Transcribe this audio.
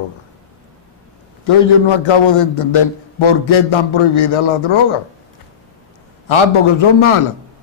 Entonces yo no acabo de entender por qué están prohibidas las drogas. Ah, porque son malas.